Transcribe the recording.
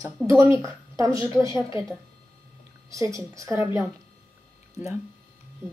Домик. Там же площадка это. С этим, с кораблем. Да.